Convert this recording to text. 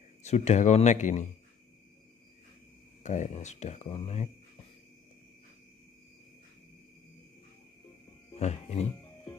Sudah connect ini. Kayaknya sudah connect. Nah, ini.